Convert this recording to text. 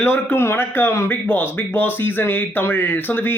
எல்லோருக்கும் வணக்கம். Bigg Boss season 8 Tamil. So இந்த